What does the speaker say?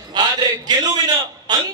ಆದ್ರೆ ಗೆಲುವಿನ.